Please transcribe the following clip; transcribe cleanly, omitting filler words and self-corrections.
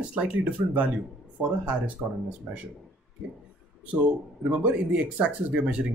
A slightly different value for a Harris cornerness measure. Okay. So remember, in the x-axis we are measuring